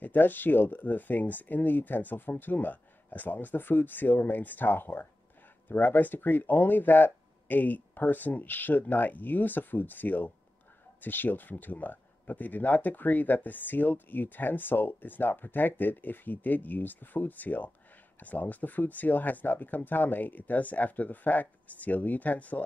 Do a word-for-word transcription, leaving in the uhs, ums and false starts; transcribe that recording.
It does shield the things in the utensil from Tumah, as long as the food seal remains tahor. The rabbis decreed only that a person should not use a food seal to shield from Tumah, but they did not decree that the sealed utensil is not protected if he did use the food seal. As long as the food seal has not become tamei, it does after the fact seal the utensil.